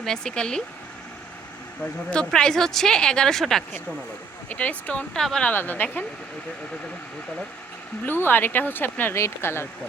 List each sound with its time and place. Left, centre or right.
0.0 s speech: centre
1.8 s speech: centre
4.4 s speech: centre
5.1 s speech: centre
5.5 s speech: left
8.0 s speech: left